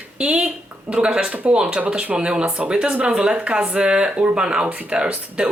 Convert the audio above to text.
I druga rzecz, to połączę, bo też mam ją na sobie. To jest bransoletka z Urban Outfitters, The.